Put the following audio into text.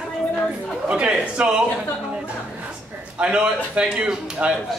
Okay, so I know it. Thank you.